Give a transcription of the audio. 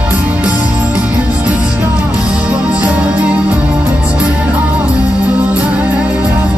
'Cause the scars run so deep, it's been hard, but I have.